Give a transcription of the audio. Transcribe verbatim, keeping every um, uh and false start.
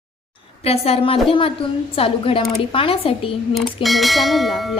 प्रसार माध्यमातून चालू घडामोडी पाहण्यासाठी न्यूज केंद्र चॅनलला.